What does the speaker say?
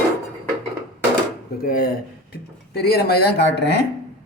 தெரியற மாதிரி தான் காட்டுறேன்.